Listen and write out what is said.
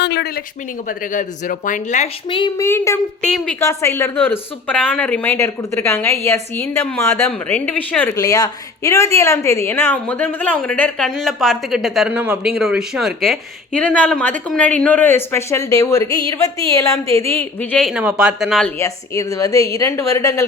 உங்களுடைய லக்ஷ்மி, நீங்கள் பார்த்துருக்க 0 பாயிண்ட் லக்ஷ்மி. மீண்டும் டீம் விகாஸ் சைட்லேருந்து ஒரு சூப்பரான ரிமைண்டர் கொடுத்துருக்காங்க. எஸ், இந்த மாதம் ரெண்டு விஷயம் இருக்கு இல்லையா? 27ஆம் தேதி, ஏன்னா முதல் முதல்ல அவங்க ரெண்டு பேர் கண்ணில் பார்த்துக்கிட்ட தருணம் அப்படிங்கிற ஒரு விஷயம் இருக்குது. இருந்தாலும் அதுக்கு முன்னாடி இன்னொரு ஸ்பெஷல் டேவும் இருக்குது. 27ஆம் தேதி விஜய் நம்ம பார்த்த நாள். எஸ், இது வந்து 2 வருடங்கள்.